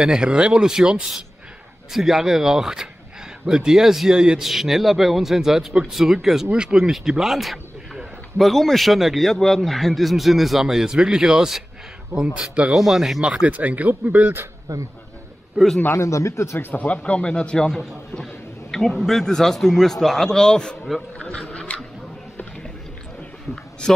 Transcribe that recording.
Eine Revolutionszigarre raucht, weil der ist ja jetzt schneller bei uns in Salzburg zurück als ursprünglich geplant. Warum ist schon erklärt worden. In diesem Sinne sind wir jetzt wirklich raus. Und der Roman macht jetzt ein Gruppenbild beim bösen Mann in der Mitte zwecks der Farbkombination. Gruppenbild, das heißt, du musst da auch drauf. Ja. So.